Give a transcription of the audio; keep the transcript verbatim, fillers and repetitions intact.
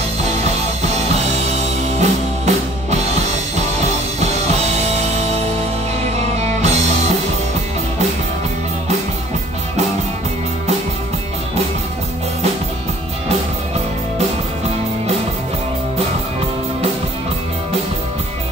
(no speech)